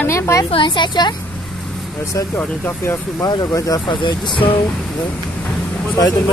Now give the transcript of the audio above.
Minha pai foi às 7 horas. Às 7 horas, a gente já fez a filmagem, agora a gente vai fazer a edição, né? Sai do